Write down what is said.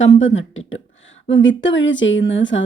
കമ്പ് നട്ടിട്ടും. അപ്പം വിത്ത് വഴി ചെയ്യുന്നത്.